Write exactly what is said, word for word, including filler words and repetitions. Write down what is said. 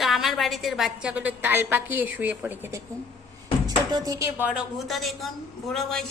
তো আমার বাড়িতে বাচ্চাগুলো তাল পাকিয়ে শুয়ে পড়েছে দেখুন, ছোট থেকে বড় ভূত দেখুন, বুড়ো বয়স।